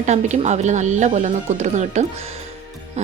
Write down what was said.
ആകുമ്പോഴേക്കും അവൽ നല്ലപോലെ ഒന്ന് കുതിർന്ന് കിട്ടും.